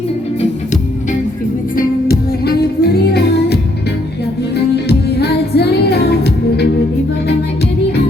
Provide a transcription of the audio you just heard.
Feel it on, love it how you put it on. Got me how to turn it on. Baby, but I'm like you're the